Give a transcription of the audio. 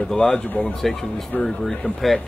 The larger volume section is very, very compact.